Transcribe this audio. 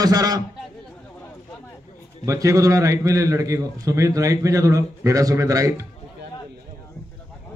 सारा। बच्चे को थोड़ा राइट में ले, लड़के को। सुमित, राइट में जा थोड़ा। बेटा सुमित, राइट।